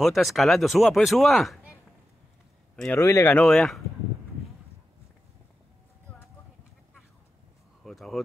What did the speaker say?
Escalando, suba pues, suba. Doña Ruby le ganó, vea. JJ.